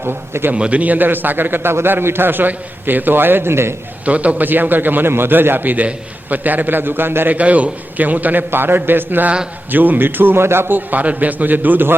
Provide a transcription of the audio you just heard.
તો કે મધની અંદર સાકર કરતાં વધારે મીઠાશ હોય? કે એ તો હોય જ ને. તો પછી એમ કર કે મને મધ જ આપી દે. પણ ત્યારે પેલા દુકાનદારે કહ્યું કે હું તને પારડ ભેંસના જેવું મીઠું મધ આપું, પારડ ભેંસનું જે દૂધ હોય.